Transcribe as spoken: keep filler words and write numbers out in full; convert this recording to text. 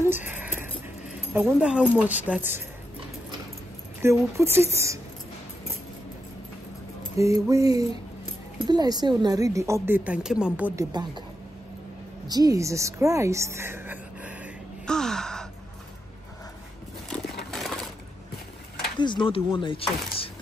I wonder how much that they will put it away. It be like say when I read the update and came and bought the bag. Jesus Christ. Ah, this is not the one I checked.